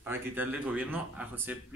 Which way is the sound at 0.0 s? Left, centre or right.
Centre.